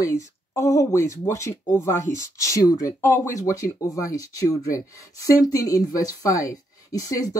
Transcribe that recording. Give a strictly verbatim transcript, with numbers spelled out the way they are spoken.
Always watching over his children, always watching over his children. Same thing in verse five. It says, the